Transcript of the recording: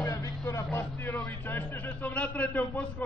Viktora Pastieroviča, ešte, že som na treťom poschodí.